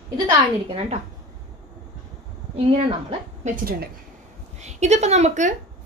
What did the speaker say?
ഇത് താഴ്ന്നിരിക്കണം കേട്ടോ. ഇങ്ങനെ നമ്മൾ വെച്ചിട്ടുണ്ട്. ഇതിപ്പോൾ നമുക്ക്